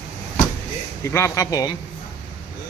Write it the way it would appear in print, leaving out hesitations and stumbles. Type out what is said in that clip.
อีกรอบครับผม